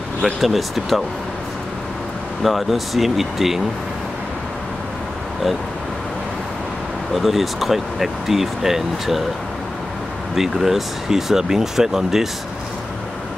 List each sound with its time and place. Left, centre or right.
0.2 s speech: centre
2.4 s speech: centre
7.2 s speech: centre
10.3 s speech: centre